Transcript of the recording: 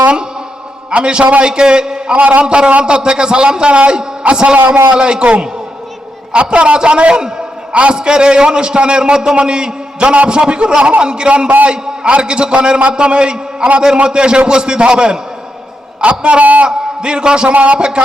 আমি সবাইকে আমার অন্তরের অন্তর থেকে সালাম জানাই, আসসালামু আলাইকুম। আপনারা জানেন আজকের এই অনুষ্ঠানের মধ্যমণি জনাব শফিকুর রহমান কিরণ ভাই আর কিছুক্ষণের মাধ্যমেই আমাদের মধ্যে এসে উপস্থিত হবেন। আপনারা দীর্ঘ সময় অপেক্ষা।